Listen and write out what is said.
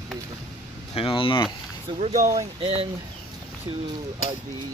Hell no. So we're going in to the.